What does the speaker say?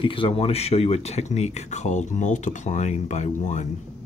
Because I want to show you a technique called multiplying by 1.